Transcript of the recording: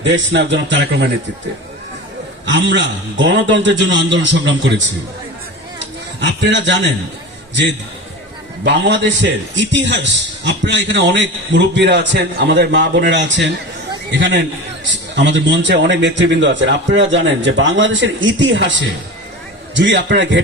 দেশ নায়ক জনাব তারেক রহমানের নেতৃত্বে আমরা গণতন্ত্রের জন্য আন্দোলন সংগ্রাম করেছি। আপনারা জানেন যে বাংলাদেশের ইতিহাস, আপনারা এখানে অনেক মুরব্বীরা আছেন, আমাদের মা বোনেরা আছেন, এখানে আমাদের মঞ্চে অনেক নেতৃবৃন্দ আছেন। আপনারা জানেন যে বাংলাদেশের ইতিহাসে যদি আপনারা